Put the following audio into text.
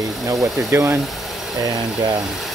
Know what they're doing, and